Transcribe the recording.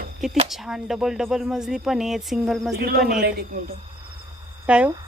किती छान double double मजली पण आहेत, सिंगल मजली पण आहेत. एक मिनिट. काय हो?